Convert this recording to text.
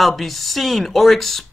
Be seen or experienced.